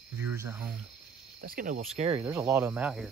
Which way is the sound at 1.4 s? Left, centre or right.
Right.